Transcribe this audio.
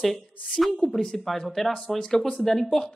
Cinco principais alterações que eu considero importantes.